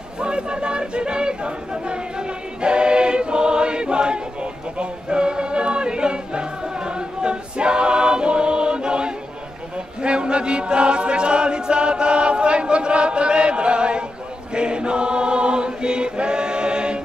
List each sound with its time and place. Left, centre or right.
0.2 s a sound: right
10.0 s chant: right
14.5 s choir: right